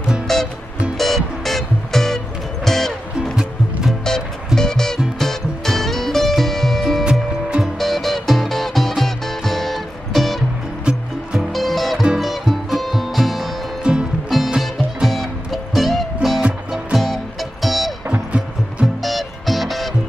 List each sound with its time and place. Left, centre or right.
0.3 s music: centre
4.6 s music: centre
7.1 s music: centre
7.8 s music: centre
10.9 s music: centre
11.3 s music: centre
13.9 s music: centre
14.6 s music: centre
18.1 s music: centre
19.0 s music: centre